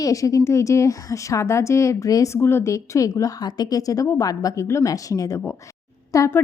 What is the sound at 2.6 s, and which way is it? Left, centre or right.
A woman's voice, left.